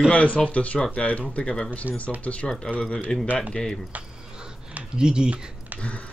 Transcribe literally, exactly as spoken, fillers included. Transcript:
You got a self-destruct. I don't think I've ever seen a self-destruct other than in that game. G G.